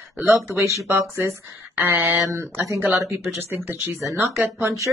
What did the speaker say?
Love the way she boxes. I think a lot of people just think that she's a knockout puncher.